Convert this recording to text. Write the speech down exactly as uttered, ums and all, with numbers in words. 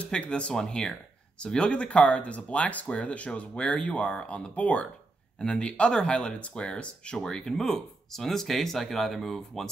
Pick this one here. So if you look at the card, there's a black square that shows where you are on the board. And then the other highlighted squares show where you can move. So in this case, I could either move one